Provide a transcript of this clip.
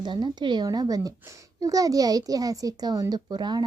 ತಿಳಿಯೋಣ ಬನ್ನಿ. ಯುಗಾದಿಯ ಐತಿಹಾಸಿಕ ಒಂದು ಪುರಾಣ.